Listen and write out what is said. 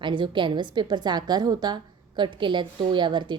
आणि जो कॅनव्हास पेपरचा आकार होता कट केला तो यावरती.